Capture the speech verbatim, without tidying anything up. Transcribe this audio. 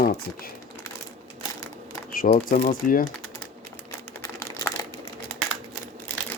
Що це у нас є?